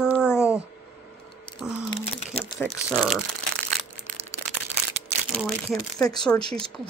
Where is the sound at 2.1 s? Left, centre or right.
Left.